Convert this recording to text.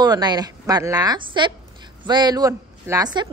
Này này, bản lá xếp V luôn, lá xếp.